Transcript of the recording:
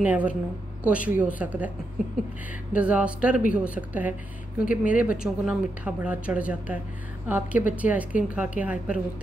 Never know, कुछ भी हो सकता है, डिज़ास्टर भी हो सकता है, क्योंकि मेरे बच्चों को ना मीठा बड़ा चढ़ जाता है। आपके बच्चे आइसक्रीम खा के हाइपर होते।